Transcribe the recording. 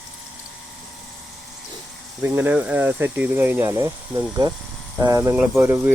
അപ്പം ഇങ്ങനെ സെറ്റ് ചെയ്ത് കഴിഞ്ഞാൽ നിങ്ങൾക്ക് നിങ്ങളിപ്പോൾ ഒരു